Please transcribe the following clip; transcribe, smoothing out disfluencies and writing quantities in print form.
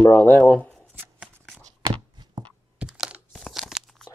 On that one.